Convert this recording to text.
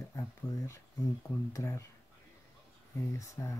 A poder encontrar esa.